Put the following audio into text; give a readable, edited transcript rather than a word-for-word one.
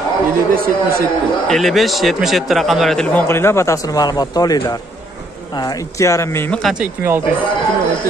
55 77. 55 77 raqamlariga telefon qilinglar, batafsil ma'lumotni olinglar. 2,5 mingmi? Qancha? 2600.